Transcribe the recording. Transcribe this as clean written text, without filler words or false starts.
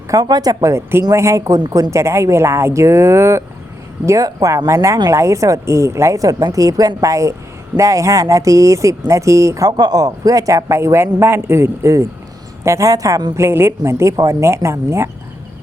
เขาก็จะเปิดทิ้งไว้ให้คุณ คุณจะได้เวลาเยอะ เยอะกว่ามานั่งไลฟ์สดอีก ไลฟ์สดบางทีเพื่อนไปได้5 นาที10 นาทีเขาก็ออกเพื่อจะไปแว้นบ้านอื่นๆ แต่ถ้าทำ playlist เหมือนที่พรแนะนำเนี่ย